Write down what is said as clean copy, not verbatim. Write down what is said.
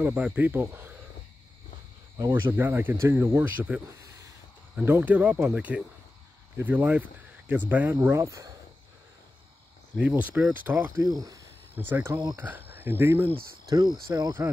By people. I worship God. I continue to worship Him. And don't give up on the King. If your life gets bad and rough, and evil spirits talk to you and say, call, and demons too, say all kinds.